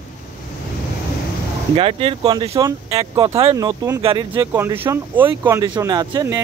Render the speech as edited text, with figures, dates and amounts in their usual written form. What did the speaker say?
গাড়িটির কন্ডিশন এক কথায় নতুন গাড়ির যে কন্ডিশন ওই কন্ডিশনে আছে।